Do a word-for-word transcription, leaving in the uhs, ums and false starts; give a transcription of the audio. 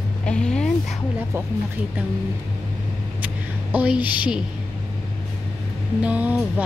And wala po akong nakitang Oishi Nova.